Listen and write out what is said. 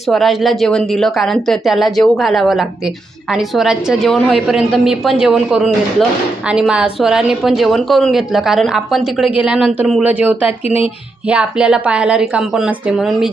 स्वराजला जेवण दिलं, कारण त्याला जेवू घालावं लागते. आणि स्वराजचं जेवण होईपर्यंत मी पण जेवण करून घेतलं आणि स्वराजने पण जेवण करून घेतलं, कारण आपण तिकडे गेल्यानंतर मुलं जेवतात की नाही हे आपल्याला पाहायला रिकाम पण नसते, म्हणून मी.